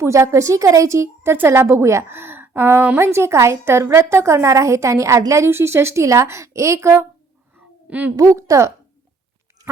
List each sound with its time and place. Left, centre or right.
0.0 s a woman's voice: right
7.9 s a woman's voice: right
8.1 s a woman's voice: right